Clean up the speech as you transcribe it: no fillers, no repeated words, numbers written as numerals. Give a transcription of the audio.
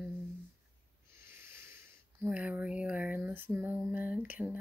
Wherever you are in this moment, connect.